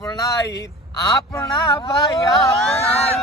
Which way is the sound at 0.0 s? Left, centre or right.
Centre.